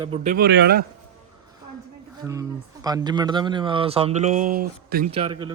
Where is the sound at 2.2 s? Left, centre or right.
Centre.